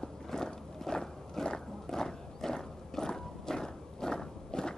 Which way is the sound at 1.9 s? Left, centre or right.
Centre.